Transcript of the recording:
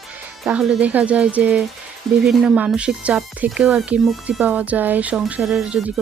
তাহলে দেখা যায় যে বিভিন্ন মানসিক চাপ থেকেও আর কি মুক্তি পাওয়া যায়। সংসারের যদি।